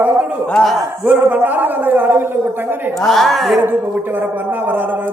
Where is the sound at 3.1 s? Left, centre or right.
Centre.